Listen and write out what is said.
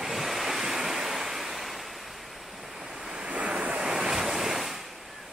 (no speech)